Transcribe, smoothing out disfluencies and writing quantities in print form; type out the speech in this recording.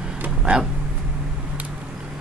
Well.